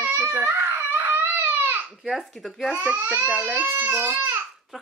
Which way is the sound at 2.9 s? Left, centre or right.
Right.